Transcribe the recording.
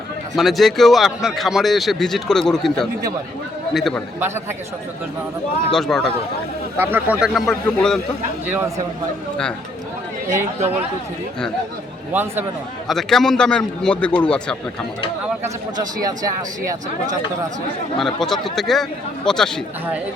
মানে যে কেউ আপনার খামারে এসে ভিজিট করে গরু কিনতে পারবে? নিতে পারে। নিতে পারে। বাসা থাকে সবসময় 10-12টা। 10-12টা করে থাকে। তা আপনার কন্ট্যাক্ট নাম্বার একটু বলে দেন তো। 0175 822 3 171। আচ্ছা, কেমন দামের মধ্যে গরু আছে আপনার খামারে? আমার কাছে 85 আছে, 80 আছে, 75 আছে। মানে 75 থেকে 85। হ্যাঁ।